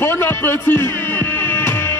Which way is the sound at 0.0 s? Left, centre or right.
Left.